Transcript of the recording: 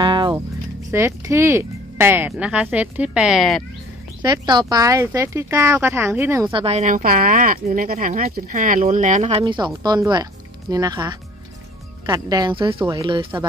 วเซตที่8นะคะเซตที่8เซตต่อไปเซตที่9กระถางที่1สบายนางฟ้าอยู่ในกระถาง 5.5 ล้นแล้วนะคะมี2ต้นด้วยนี่นะคะ กัดแดงสวยๆเลยสบ